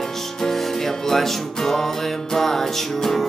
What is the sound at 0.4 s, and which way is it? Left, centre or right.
Music, centre.